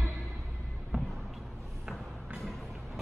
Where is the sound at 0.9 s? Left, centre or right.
Centre.